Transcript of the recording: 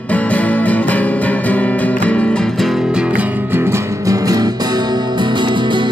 (no speech)